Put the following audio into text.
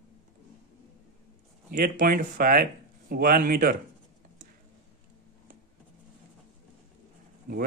8.51 meter.